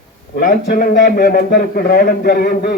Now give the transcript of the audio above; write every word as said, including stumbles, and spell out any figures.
లాంఛనంగా మేమందరం ఇక్కడ రావడం జరిగింది.